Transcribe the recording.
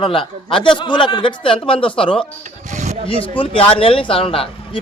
అదే స్కూల్ అక్కడ కట్టిస్తే ఎంతమంది వస్తారు? ఈ స్కూల్కి 6 నెలల నుంచి ఉండ. ఈ.